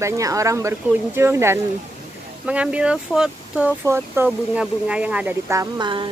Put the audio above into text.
Banyak orang berkunjung dan mengambil foto-foto bunga-bunga yang ada di taman.